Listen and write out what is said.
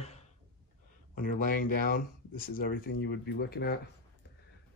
When you're laying down, this is everything you would be looking at.